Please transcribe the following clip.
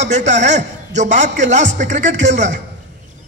बेटा है जो बाप के लाश पे क्रिकेट खेल रहा है।